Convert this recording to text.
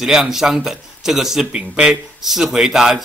质量相等，这个是丙杯，是回答。